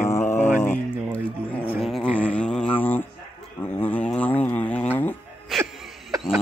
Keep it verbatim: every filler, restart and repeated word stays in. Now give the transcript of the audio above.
Funny noises, okay.